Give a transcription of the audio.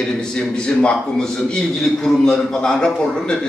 Bizim vakfımızın, ilgili kurumların falan raporlarının ötesinde.